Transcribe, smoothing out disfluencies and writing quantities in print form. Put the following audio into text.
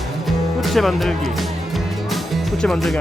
부채 만들기. 부채 만들기.